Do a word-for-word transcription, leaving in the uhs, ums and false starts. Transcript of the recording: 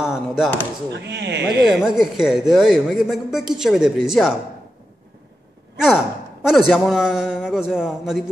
Dai, su. Ma che? Ma che, ma che, che, ma che, ma, ma chi ci avete preso? Siamo? Ah, ma noi siamo una, una cosa, una tivù.